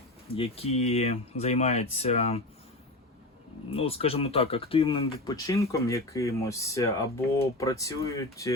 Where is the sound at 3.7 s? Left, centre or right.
Centre.